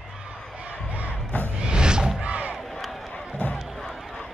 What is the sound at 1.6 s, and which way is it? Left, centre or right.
Music, right.